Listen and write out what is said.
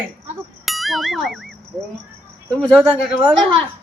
આ તો કોમમાં આવે. તો હું જાઉં તાન કાકા, બરાબર? હા.